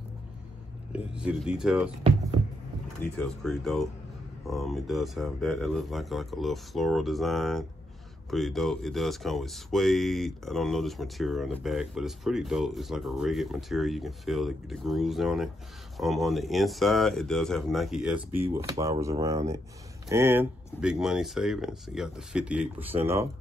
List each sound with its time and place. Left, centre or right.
0.9 s speech: centre
3.0 s speech: centre